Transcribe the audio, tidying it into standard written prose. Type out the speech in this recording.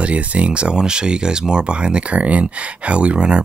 Of things. I want to show you guys more behind the curtain, how we run our